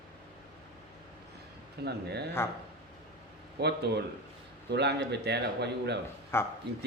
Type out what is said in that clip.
เท่านั้นแหละ ครับ เพราะตัวล่างจะไปแตะแล้วพออยู่แล้ว ครับ จ